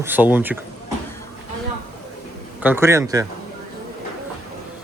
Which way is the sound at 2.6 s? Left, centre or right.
Centre.